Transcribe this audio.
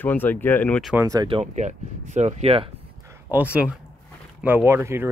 Which ones I get and which ones I don't get. So yeah. Also, my water heater.